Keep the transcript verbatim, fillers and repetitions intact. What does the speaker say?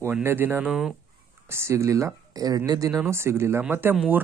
ಒಂದನೇ ದಿನನೂ ಸಿಗಲಿಲ್ಲ, ಎರಡನೇ ದಿನನೂ ಸಿಗಲಿಲ್ಲ, ಮತ್ತು ಮೂರನೇ.